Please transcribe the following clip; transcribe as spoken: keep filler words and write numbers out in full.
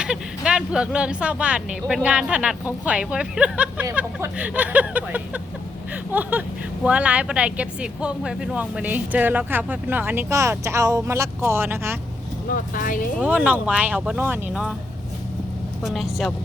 งานเผือกเรื่องเศร้าบ้านนี่ เป็นงานถนัดของข่อยพ่อพี่น้อง เกมของคนอื่นบ่แม่นของข่อย โอ้ยหัวลายประไดเก็บสีโค้งพ่อพี่น้องมื้อนี้เจอแล้วค่ะพ่อพี่น้องอันนี้ก็จะเอามะละกอนะคะ รอดตายเลย โอ้น้องหวายเอาบ่นอนนี่เนาะเพิ่งนะเสียว。